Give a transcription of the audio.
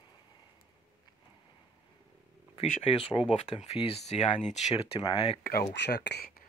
مفيش اي صعوبة في تنفيذ يعني تيشيرت معاك أو شكل.